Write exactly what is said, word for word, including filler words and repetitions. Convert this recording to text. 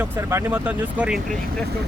ఒకసారి బండి మొత్తం చూసుకోరు. ఇంట్రెస్ట్.